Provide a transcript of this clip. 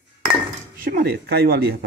Ixi Maria, caiu ali, rapaz.